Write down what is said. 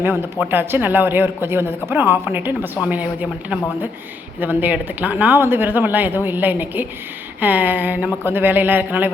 வந்து போட்டாச்சு. நல்லா ஒரே ஒரு கொதி வந்ததுக்கப்புறம் ஆஃப் பண்ணிவிட்டு நம்ம சுவாமி நைவேத்தியம் பண்ணிட்டு நம்ம வந்து இதை வந்து எடுத்துக்கலாம். நான் வந்து விரதமெல்லாம் எதுவும் இல்லை இன்றைக்கி. நமக்கு வந்து வேலையெல்லாம் இருக்கனால.